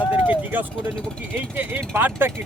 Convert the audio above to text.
তাদেরকে জিজ্ঞাসা করে নেব কি এই যে এই বাঁধটা কি।